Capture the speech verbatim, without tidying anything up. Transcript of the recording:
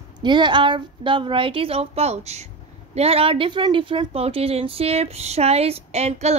These are the varieties of pouch. There are different different pouches in shape, size and color.